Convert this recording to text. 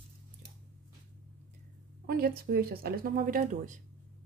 Und jetzt rühre ich das alles nochmal wieder durch.